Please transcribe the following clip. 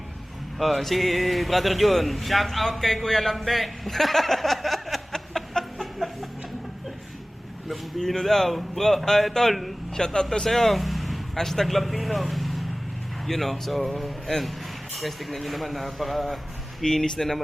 Oh, si Brother Jun. Shout out kay Kuya Lambe. Lambino daw. Bro, tol, shout out to sa'yo. #Lambino. You know, so, and guys, tignan nyo naman, napaka kinis na naman.